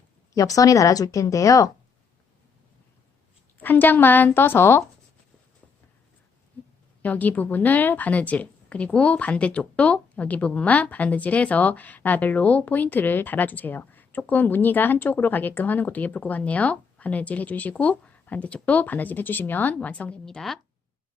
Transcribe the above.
옆선에 달아줄 텐데요. 한 장만 떠서 여기 부분을 바느질, 그리고 반대쪽도 여기 부분만 바느질해서 라벨로 포인트를 달아주세요. 조금 무늬가 한쪽으로 가게끔 하는 것도 예쁠 것 같네요. 바느질 해주시고 반대쪽도 바느질 해주시면 완성됩니다.